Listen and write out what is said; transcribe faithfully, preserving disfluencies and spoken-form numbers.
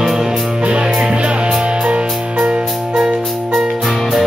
Le mani, Pina.